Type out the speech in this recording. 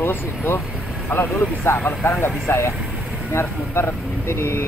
Terus itu kalau dulu bisa, kalau sekarang nggak bisa ya. Ini harus muter nanti di.